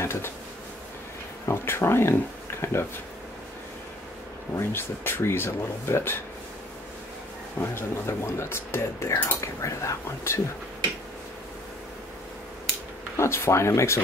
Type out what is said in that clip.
I'll try and kind of arrange the trees a little bit. Oh, there's another one that's dead there. I'll get rid of that one too. That's fine. It makes it